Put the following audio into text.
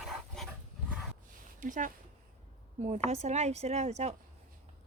นะเจ้า หมูเฮาสไลด์เสร็จแล้วเจ้า